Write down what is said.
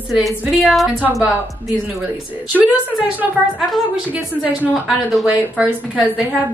Today's video and talk about these new releases. Should we do Sensationnel first? I feel like we should get Sensationnel out of the way first because they have